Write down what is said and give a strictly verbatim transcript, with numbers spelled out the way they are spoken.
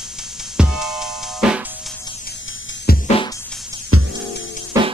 (no speech)